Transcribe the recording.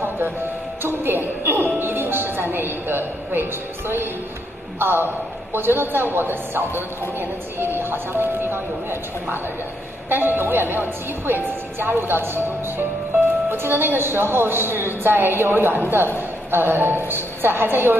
的终点一定是在那一个位置，所以，我觉得在我的小的童年的记忆里，好像那个地方永远充满了人，但是永远没有机会自己加入到其中去。我记得那个时候是在幼儿园的，还在幼儿。